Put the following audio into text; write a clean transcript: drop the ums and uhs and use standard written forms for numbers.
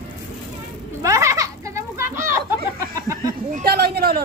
Bah, kena muka aku. Udah loh ini loh.